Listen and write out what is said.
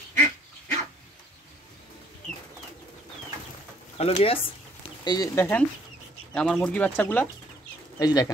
Hello viewers, এই যে দেখেন আমার মুরগি বাচ্চাগুলা, এই যে দেখেন।